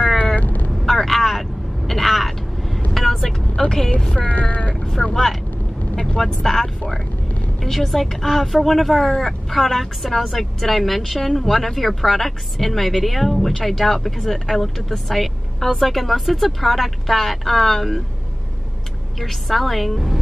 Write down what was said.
Our ad, an ad. And I was like, okay, for what? Like, what's the ad for? And she was like, for one of our products. And I was like, did I mention one of your products in my video? Which I doubt, because I looked at the site. I was like, unless it's a product that you're selling.